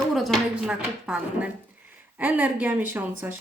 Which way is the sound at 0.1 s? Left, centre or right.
Centre.